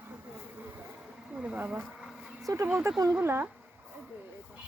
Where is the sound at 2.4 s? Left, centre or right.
Right.